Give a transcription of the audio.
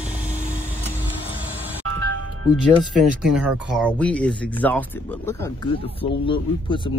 We just finished cleaning her car. We is exhausted, but look how good the floor look. We put some